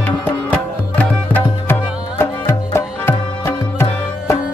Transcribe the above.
(no speech)